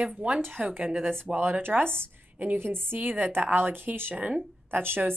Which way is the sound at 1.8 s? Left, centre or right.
Left.